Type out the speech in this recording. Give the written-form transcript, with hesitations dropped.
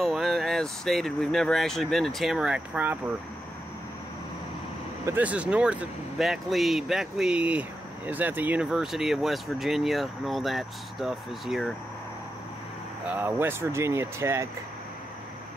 As stated, we've never actually been to Tamarack proper. But this is north of Beckley. Beckley is at the University of West Virginia, and all that stuff is here. West Virginia Tech.